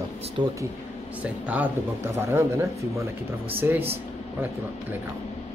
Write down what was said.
Estou aqui sentado no banco da varanda, né? Filmando aqui para vocês. Olha que legal.